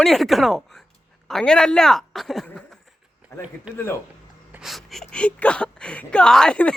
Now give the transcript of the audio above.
എടുക്കണോ? അങ്ങനല്ല. അല്ല, കിട്ടില്ലല്ലോ. കാല്.